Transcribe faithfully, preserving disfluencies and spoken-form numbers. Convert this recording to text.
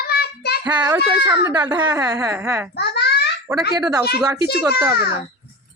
হ্যাঁ, ওই তো ওই সামনের ডালটা, হ্যাঁ হ্যাঁ হ্যাঁ হ্যাঁ, ওটা কেটে দাও শুধু, আর কিচ্ছু করতে হবে না।